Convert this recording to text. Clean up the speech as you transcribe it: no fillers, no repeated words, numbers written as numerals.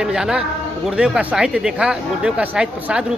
में जाना, गुरुदेव का साहित्य देखा, गुरुदेव का साहित्य प्रसाद रूप।